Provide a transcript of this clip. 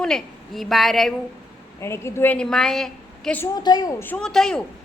ને એ બહાર આવ્યું. એણે કીધું એની માએ કે શું થયું, શું થયું?